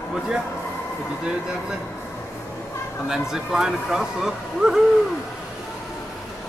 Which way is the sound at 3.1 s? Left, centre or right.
Centre.